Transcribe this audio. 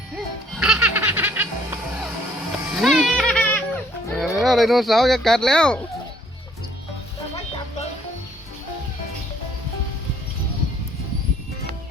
มาแล้วไดโนเสาร์จะกัดแล้ว